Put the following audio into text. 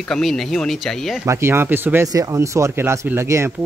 कमी नहीं होनी चाहिए। बाकी यहाँ पे सुबह से अंशु और कैलाश भी लगे हैं।